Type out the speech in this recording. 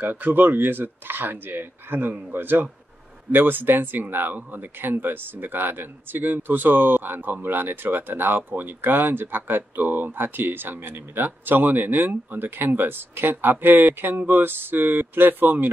그러니까 그걸 위해서 다 이제 하는 거죠. There was dancing now on the canvas in the garden. 지금 도서관 건물 안에 들어갔다 나와 보니까 이제 바깥도 파티 장면입니다. 정원에는 on the canvas. 앞에 캔버스 플랫폼이라고.